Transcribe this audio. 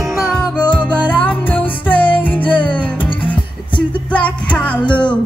Tomorrow, but I'm no stranger to the Black Hollow.